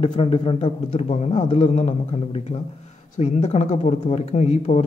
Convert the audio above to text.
Different டிஃப்ரெண்ட்டாக கொடுத்துருப்பாங்கன்னா அதிலிருந்து நம்ம கண்டுபிடிக்கலாம். ஸோ இந்த கணக்கை பொறுத்த வரைக்கும் இ பவர்